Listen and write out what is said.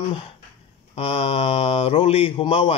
Rolly Humawan.